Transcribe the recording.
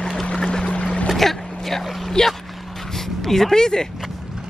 Yeah. Easy peasy.